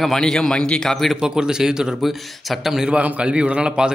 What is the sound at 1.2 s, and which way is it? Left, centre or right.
Speech, centre.